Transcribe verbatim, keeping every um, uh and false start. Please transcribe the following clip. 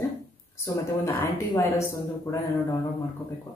So ಮತ್ತು ಒಂದು ಆ್ಯಂಟಿ virus ಒಂದು ಕೂಡ ನಾನು ಡೌನ್ಲೋಡ್ ಮಾಡ್ಕೋಬೇಕು.